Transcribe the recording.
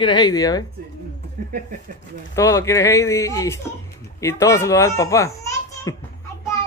Quiere Heidi, ya ves. Sí. Todo lo quiere Heidi y todo se lo da el papá.